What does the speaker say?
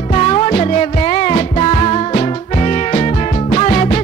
Ka un reveta. A veces.